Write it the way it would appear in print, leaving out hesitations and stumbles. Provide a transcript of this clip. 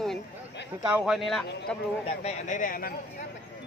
คือเก่าค่อยนี่ละ กับลูก อยากได้อันใดได้อันนั้น